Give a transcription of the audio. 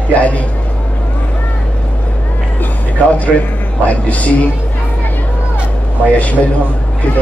يعني دكاترة، مهندسين، ما يشملهم كذا.